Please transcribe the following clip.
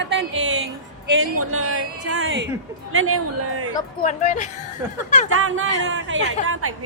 เต้นเองเองหมดเลย ใช่ เล่นเองหมดเลย รบกวนด้วยนะ จ้างได้นะคะใครอยากจ้างแต่งเพลง